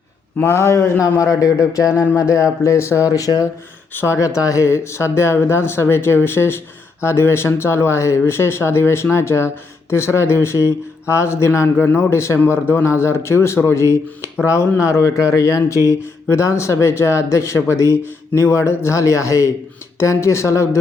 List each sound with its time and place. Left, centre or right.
0.4 s speech: left
3.1 s speech: left
4.0 s speech: left
11.9 s speech: left